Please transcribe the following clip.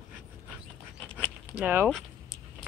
No.